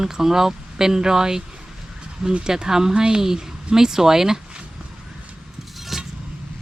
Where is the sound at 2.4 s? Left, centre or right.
Centre.